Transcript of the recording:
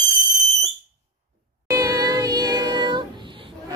You.